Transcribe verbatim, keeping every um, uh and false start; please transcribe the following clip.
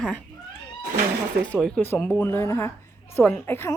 ค่ะ นี่นะคะสวยๆคือสมบูรณ์เลยนะคะ ส่วนไอ้ข้าง